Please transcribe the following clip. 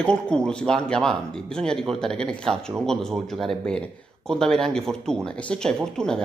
Col culo si va anche avanti. Bisogna ricordare che nel calcio non conta solo giocare bene, conta avere anche fortuna, e se c'hai fortuna vai.